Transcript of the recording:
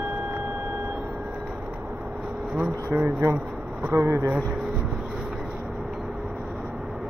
Ну все, идем проверять.